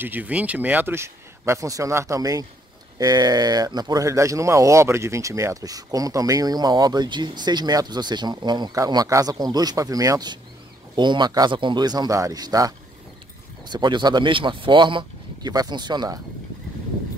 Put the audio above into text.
De 20 metros, vai funcionar também na pura realidade numa obra de 20 metros, como também em uma obra de 6 metros, ou seja, uma casa com dois pavimentos ou uma casa com dois andares, tá? Você pode usar da mesma forma que vai funcionar.